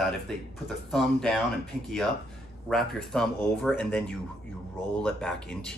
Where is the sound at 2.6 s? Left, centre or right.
Centre.